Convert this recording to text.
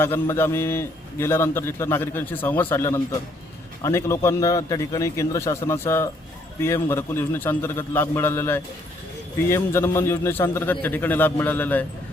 भागांमध्ये आम्ही गेल्यानंतर तिथल्या नागरिकांशी संवाद साधल्यानंतर अनेक लोकांना त्या ठिकाणी केंद्र शासनाचा PM घरकुल योजनेच्या अंतर्गत लाभ मिळालेला आहे. PM जनमन योजनेच्या अंतर्गत त्या ठिकाणी लाभ मिळालेला आहे.